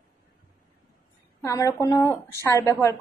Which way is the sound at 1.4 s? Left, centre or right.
Centre.